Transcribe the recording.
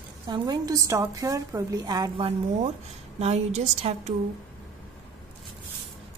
So I'm going to stop here, probably add one more. Now you just have to